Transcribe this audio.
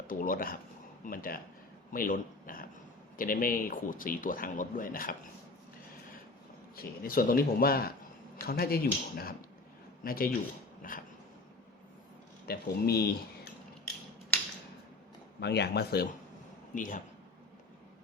ตูรถนะครับ มันจะไม่ล้นนะครับ จะได้ไม่ขูดสีตัวทางรถด้วยนะครับ โอเคในส่วนตรงนี้ผมว่าเขาน่าจะอยู่นะครับ น่าจะอยู่นะครับ แต่ผมมี บางอย่างมาเสริม นี่ครับ